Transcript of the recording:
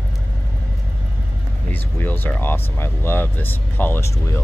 These wheels are awesome. I love this polished wheel.